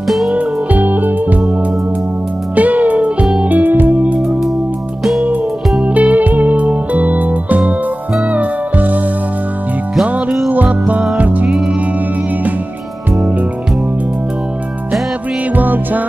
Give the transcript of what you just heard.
You go to a party, everyone.